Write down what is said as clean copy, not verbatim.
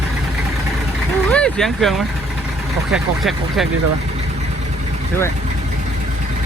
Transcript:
เฮ้ยเสียงเครื่องไหม คอกแคกคอกแคกคอกแคกดีสิวะ ถือไว้